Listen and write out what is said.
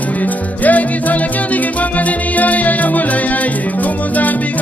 Ye kisalu kiandi kimwanganini yaya, yambula yaye, Mfumu Nzambi.